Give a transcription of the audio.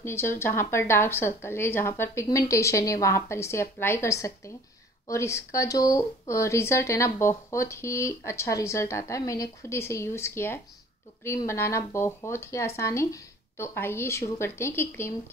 अपने जो जहाँ पर डार्क सर्कल है, जहाँ पर पिगमेंटेशन है, वहाँ पर इसे अप्लाई कर सकते हैं। और इसका जो रिज़ल्ट है ना, बहुत ही अच्छा रिज़ल्ट आता है। मैंने खुद इसे यूज़ किया है। तो क्रीम बनाना बहुत ही आसान है। तो आइए शुरू करते हैं कि क्रीम।